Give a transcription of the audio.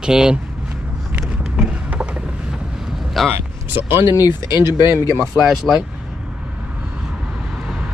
Can. All right, so underneath the engine bay, let me get my flashlight.